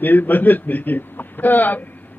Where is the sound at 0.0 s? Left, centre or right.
Left.